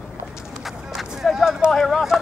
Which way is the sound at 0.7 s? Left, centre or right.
Centre.